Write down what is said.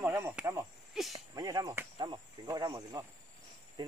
Sab mos, sab mos, Maiv Nyiaj sab mos, sab mos, txiv nkauj sab mos, txiv nkauj.